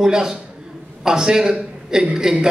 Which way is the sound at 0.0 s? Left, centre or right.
Centre.